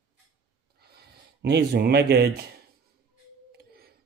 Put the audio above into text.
Nézzünk meg egy